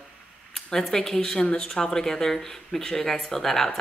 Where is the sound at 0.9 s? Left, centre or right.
Centre.